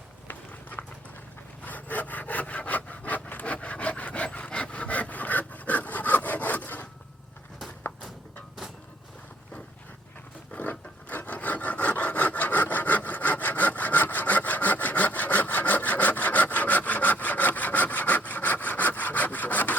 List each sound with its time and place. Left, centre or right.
0.8 s dog: left
1.6 s sawing: left
3.4 s wood: left
10.5 s wood: left